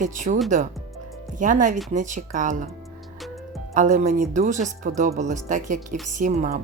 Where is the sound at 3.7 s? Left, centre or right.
Right.